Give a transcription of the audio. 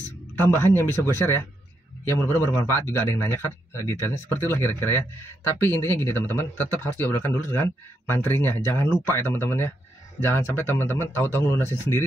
Tambahan yang bisa gue share ya, yang mudah-mudahan bermanfaat juga. Ada yang nanya kan detailnya seperti itulah kira-kira ya. Tapi intinya gini teman-teman, tetap harus diobrolkan dulu dengan mantrinya. Jangan lupa ya teman-teman ya. Jangan sampai teman-teman tahu-tahu ngelunasin sendiri.